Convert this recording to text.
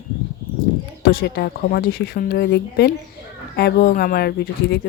তো সেটা ক্ষমা দৃষ্টি সুন্দর দেখবেন এবং আমার ভিডিওটি দেখতে।